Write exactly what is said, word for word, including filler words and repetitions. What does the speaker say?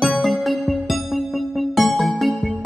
(no speech)